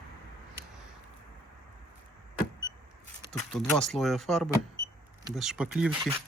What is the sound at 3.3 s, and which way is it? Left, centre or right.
Speech, centre.